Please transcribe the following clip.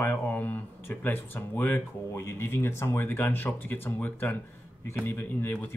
Firearm to a place for some work, or you're leaving it somewhere at the gun shop to get some work done, you can leave it in there with